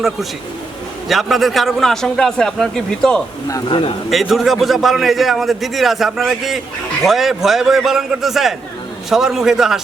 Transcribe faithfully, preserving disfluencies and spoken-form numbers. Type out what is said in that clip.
আমরা খুশি যে আপনাদের কারো কোনো আশঙ্কা আছে? আপনার কি ভীত এই দুর্গাপূজা পালন? এই যে আমাদের দিদির আছে, আপনারা কি ভয়ে ভয়ে ভয়ে পালন করতেছেন? সবার মুখে তো হাসি।